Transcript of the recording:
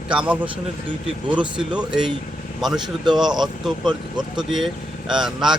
কামাল হোসেনের দুইটি গরু ছিল, এই মানুষের দেওয়া অর্থ দিয়ে না।